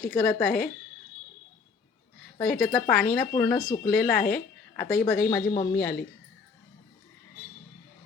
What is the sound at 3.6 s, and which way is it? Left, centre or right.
Speech, left.